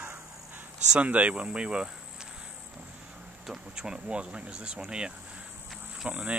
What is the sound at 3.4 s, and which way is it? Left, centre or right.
Speech, centre.